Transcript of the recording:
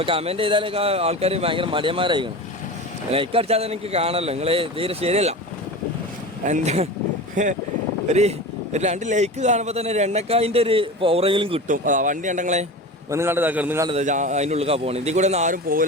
Comment ചെയ്താലൊക്കെ ആൾക്കാർ ഭയങ്കര മടിയന്മാരായിരിക്കണം. Like അടിച്ചാൽ എനിക്ക് കാണല്ലോ, നിങ്ങൾ തീരെ ശരിയല്ല. എന്താ ഒരു രണ്ട് ലൈക്ക് കാണുമ്പോൾ തന്നെ ഒരു എണ്ണക്കായിന്റെ ഒരു പൗറെങ്കിലും കിട്ടും. അതാ വണ്ടി കണ്ടങ്ങളെ ഒന്ന് കണ്ടതാ, നിങ്ങളുടെ അതിന്റെ ഉള്ളിലേക്കാ പോകണം. ഇതിൽ കൂടെ ഒന്നും ആരും പോകില്ല.